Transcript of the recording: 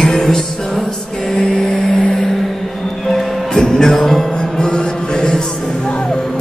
You were so scared, but no one would listen.